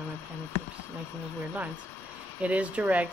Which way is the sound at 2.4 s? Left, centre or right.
Centre.